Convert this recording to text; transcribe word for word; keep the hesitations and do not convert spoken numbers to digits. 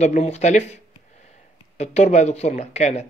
ده بلون مختلف. التربة يا دكتورنا كانت.